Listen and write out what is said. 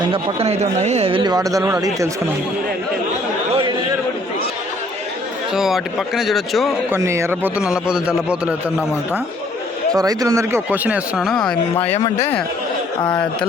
ఇంకా పక్కన అయితే ఉన్నాయి, వెళ్ళి వాటి ధరలు కూడా అడిగి తెలుసుకున్నాము. సో వాటి పక్కనే చూడొచ్చు కొన్ని ఎర్రపోతులు, నల్లపోతులు, తెల్లపోతులు అవుతున్నమాట. సో రైతులందరికీ ఒక క్వశ్చన్ వేస్తున్నాను. మా ఏమంటే తెల్ల.